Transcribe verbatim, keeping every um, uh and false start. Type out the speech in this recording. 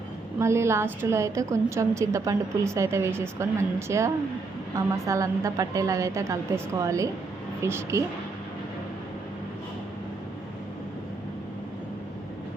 మళ్ళీ లాస్ట్లో అయితే కొంచెం చింతపండు పులుసు అయితే వేసేసుకొని మంచిగా ఆ మసాలా అంతా పట్టేలాగా అయితే కలిపేసుకోవాలి ఫిష్కి.